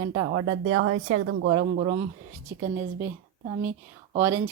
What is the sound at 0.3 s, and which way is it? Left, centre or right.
Speech, right.